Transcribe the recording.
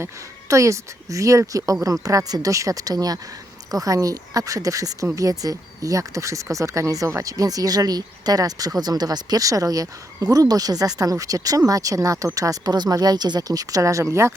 To jest wielki ogrom pracy, doświadczenia, kochani, a przede wszystkim wiedzy, jak to wszystko zorganizować. Więc jeżeli teraz przychodzą do Was pierwsze roje, grubo się zastanówcie, czy macie na to czas, porozmawiajcie z jakimś pszczelarzem, jak